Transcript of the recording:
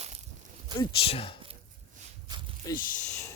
으이차. 으이씨.